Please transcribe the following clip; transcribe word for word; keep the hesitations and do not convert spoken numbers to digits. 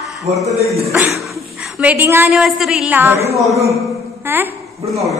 Wedding anniversary ഇല്ല. ഏ?